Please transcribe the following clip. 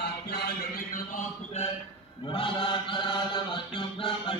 Katyayani नमोऽस्तुते। ज्वालाकरालमत्युग्रं।